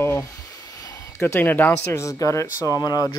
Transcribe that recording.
Good thing the downstairs is gutted, so I'm gonna